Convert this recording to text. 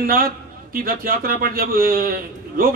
जगन्नाथ की रथ यात्रा पर जब रोक।